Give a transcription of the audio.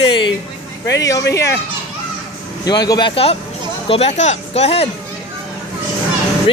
Brady, over here. You want to go back up? Go back up. Go ahead.